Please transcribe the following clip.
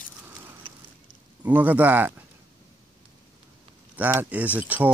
Look at that. That is a tall.